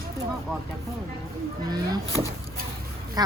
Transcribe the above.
คือเฮาออกจากห้อง อืม